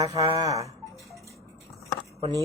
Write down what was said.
ค่ะ วันนี้